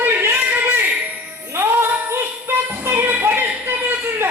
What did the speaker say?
ఏకమై నా దుష్టత్వమును పటిష్టమవుతుందా.